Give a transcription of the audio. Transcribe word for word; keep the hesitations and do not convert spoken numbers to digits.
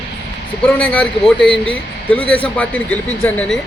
సుబ్రహ్మణ్యం గారికి ఓటేయండి, తెలుగుదేశం పార్టీని గెలిపించండి అని.